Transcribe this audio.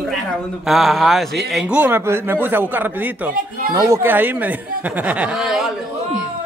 Ajá, sí. En Google me puse a buscar rapidito. No busqué ahí, me dijo.